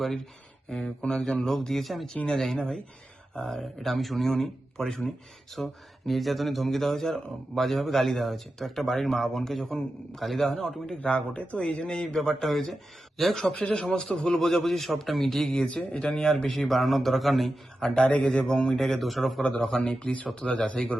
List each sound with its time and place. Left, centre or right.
0.0 s speech: centre
0.7 s a man's voice: centre
11.0 s a man's voice: left; by 15.5 s centre
15.5 s a man's voice: left
16.5 s speech: centre
17.9 s speech: left
18.7 s speech: centre
19.7 s speech: centre